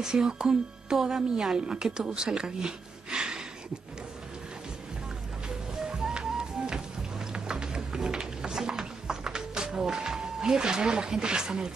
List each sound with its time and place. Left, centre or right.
0.0 s speech: right
5.9 s music: right
7.3 s a sound: right
8.6 s music: centre